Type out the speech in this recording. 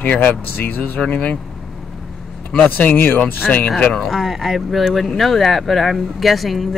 Here have diseases or anything? I'm not saying you, I'm just saying in general. I really wouldn't know that, but I'm guessing.